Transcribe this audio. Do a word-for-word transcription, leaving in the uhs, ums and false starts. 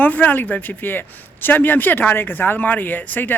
Conference League ပဲဖြစ်ဖြစ်ချန်ပီယံဖြစ်ထားတဲ့ကစားသမားတွေရဲ့စိတ်ဓာတ်။